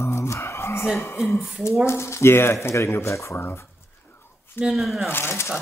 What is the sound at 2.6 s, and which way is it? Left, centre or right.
Speech, left.